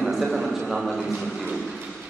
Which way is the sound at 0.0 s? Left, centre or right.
Centre.